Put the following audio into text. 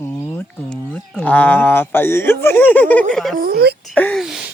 পাইয়ে গেছে।